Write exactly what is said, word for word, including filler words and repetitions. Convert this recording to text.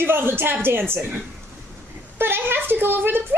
Leave off the tap dancing. But I have to go over the